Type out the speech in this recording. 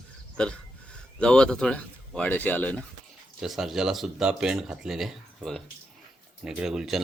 तर जाऊ आता थोड्या वाड्याशी आलो आहे ना. त्या सर्जाला सुद्धा पेंट घातलेले आहे बघा. आणि इकडे गुलचन.